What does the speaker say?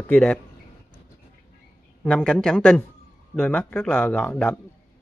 Kỳ đẹp. Năm cánh trắng tinh, đôi mắt rất là gọn đậm.